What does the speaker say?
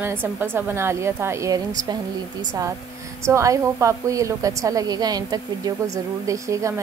मैंने सिंपल सा बना लिया था, इयरिंग्स पहन ली थी साथ। सो I hope आपको ये लुक अच्छा लगेगा। एंड तक वीडियो को ज़रूर देखिएगा।